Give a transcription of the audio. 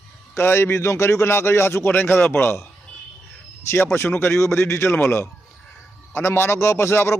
કે એ બીજું કર્યું કે ના કર્યું, સાચું કોટાઈને ખબર પડે, ચિયા પશુનું કર્યું એ બધી ડિટેલ મળે. અને માનો કે પછી આપણે.